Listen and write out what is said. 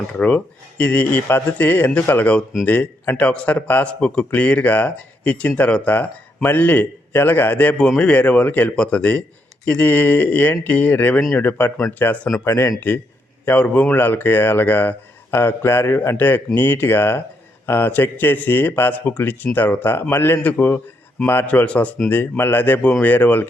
అంటారు. ఇది ఈ పద్ధతి ఎందుకు అలాగవుతుంది అంటే, ఒకసారి పాస్బుక్ క్లియర్గా ఇచ్చిన తర్వాత మళ్ళీ ఎలాగ అదే భూమి వేరే వాళ్ళకి వెళ్ళిపోతుంది. ఇది ఏంటి? రెవెన్యూ డిపార్ట్మెంట్ చేస్తున్న పని ఏంటి? ఎవరి భూములు వాళ్ళకి అలాగా అంటే నీట్గా చెక్ చేసి పాస్బుక్లు ఇచ్చిన తర్వాత మళ్ళీ ఎందుకు మార్చవలసి వస్తుంది? మళ్ళీ అదే భూమి వేరే వాళ్ళకి.